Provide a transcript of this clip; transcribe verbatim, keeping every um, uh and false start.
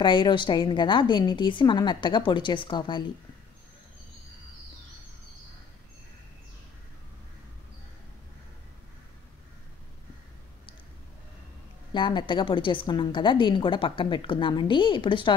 Dry roast అయింది కదా, దీన్ని తీసి మనం మెత్తగా పొడి చేసుకోవాలి. ఇలా మెత్తగా పొడి చేసుకున్నాం కదా, దీన్ని కూడా పక్కన పెట్టుకుందామండి. ఇప్పుడు స్టవ్